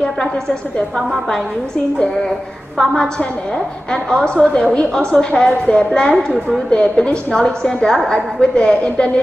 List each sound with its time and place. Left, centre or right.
2.8 s a woman's voice: centre